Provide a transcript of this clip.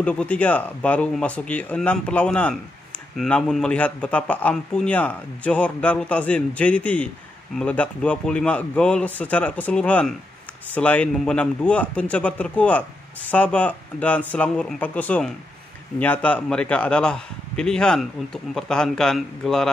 2023 baru memasuki 6 perlawanan. Namun melihat betapa ampuhnya Johor Darul Ta'zim JDT meledak 25 gol secara keseluruhan, selain membenam dua pencabar terkuat Sabah dan Selangor 4-0, nyata mereka adalah pilihan untuk mempertahankan